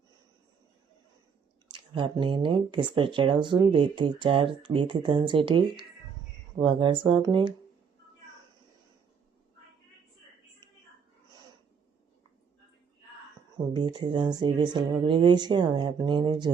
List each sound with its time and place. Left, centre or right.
1.7 s speech: centre
13.7 s speech: centre